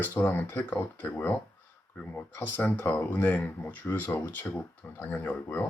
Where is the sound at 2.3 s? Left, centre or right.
Left.